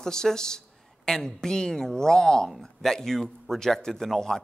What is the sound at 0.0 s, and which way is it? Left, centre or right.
Speech, centre.